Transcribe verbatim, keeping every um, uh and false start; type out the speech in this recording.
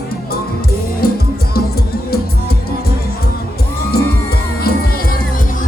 บางทีน้องเจ้าสีไทยบ่ได้